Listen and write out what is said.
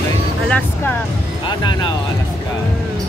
Alaska. Ah, no, Alaska.